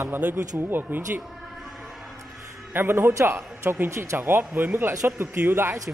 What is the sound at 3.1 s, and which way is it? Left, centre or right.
Speech, right.